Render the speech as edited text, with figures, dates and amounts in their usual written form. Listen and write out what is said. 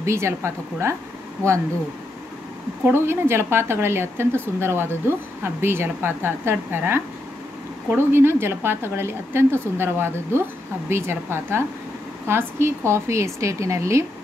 ಅಬ್ಬಿ ಜಲಪಾತ ಕೂಡ ಒಂದು. ಕೊಡಗಿನ ಜಲಪಾತಗಳಲ್ಲಿ ಅತ್ಯಂತ ಸುಂದರವಾದದ್ದು ಅಬ್ಬಿ ಜಲಪಾತ. ಥರ್ಡ್ ಪ್ಯಾರಾ, ಕೊಡಗಿನ ಜಲಪಾತಗಳಲ್ಲಿ ಅತ್ಯಂತ ಸುಂದರವಾದದ್ದು ಅಬ್ಬಿ ಜಲಪಾತ. ಖಾಸಗಿ ಕಾಫಿ ಎಸ್ಟೇಟಿನಲ್ಲಿ.